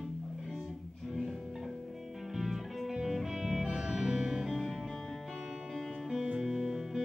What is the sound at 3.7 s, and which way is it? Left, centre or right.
Music, centre.